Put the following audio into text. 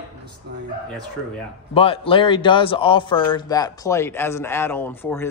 This thing. Yeah, it's true, yeah. But Larry does offer that plate as an add-on for his